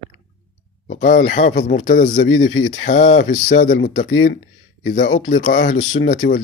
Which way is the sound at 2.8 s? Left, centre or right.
Left.